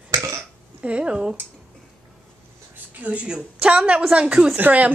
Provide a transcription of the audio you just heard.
Ew. Excuse you. Tell him that was uncouth, Graham.